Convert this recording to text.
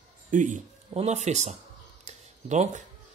UI. On a fait ça. Donc.